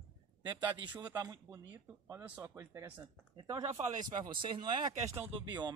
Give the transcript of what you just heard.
O tempo tá de chuva, tá muito bonito. Olha só, coisa interessante. Então, eu já falei isso para vocês, não é a questão do bioma.